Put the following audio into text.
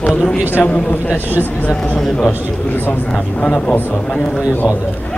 Po drugie, chciałbym powitać wszystkich zaproszonych gości, którzy są z nami, pana posła, panią wojewodę,